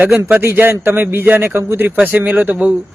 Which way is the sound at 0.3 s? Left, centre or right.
Right.